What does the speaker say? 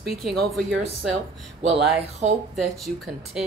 Speaking over yourself? Well, I hope that you continue.